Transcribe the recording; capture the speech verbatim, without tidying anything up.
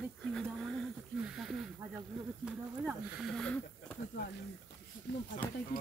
চিউড়া মানে হচ্ছে চিউড়াকে ভাজাগুলোকে চিউড়া বলে, আলু চিউড়া মানে হয়তো আলু শুকনো ভাজাটাই।